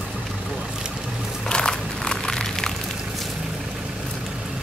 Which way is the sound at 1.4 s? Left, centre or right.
Centre.